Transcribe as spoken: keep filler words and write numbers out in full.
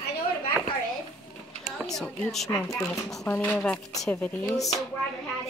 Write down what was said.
I know where the back part is. So each month we have plenty of activities.